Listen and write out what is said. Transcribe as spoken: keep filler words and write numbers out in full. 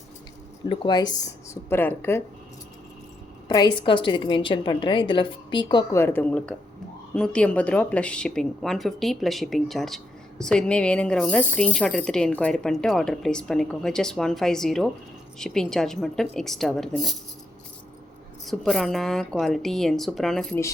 Look wise சூப்பராக இருக்குது. Price cost இதுக்கு மென்ஷன் பண்ணுறேன். இதில் பீகாக் வருது உங்களுக்கு. நூற்றி ஐம்பது ரூபா plus shipping, one fifty plus shipping charge. So இதுமாரி வேணுங்கிறவங்க ஸ்க்ரீன்ஷாட் எடுத்துகிட்டு என்கொயரி பண்ணிட்டு ஆர்டர் ப்ளேஸ் பண்ணிக்கோங்க. Just one five zero, shipping charge மட்டும் எக்ஸ்ட்ரா வருதுங்க. சூப்பரான குவாலிட்டி அண்ட் சூப்பரான ஃபினிஷிங்.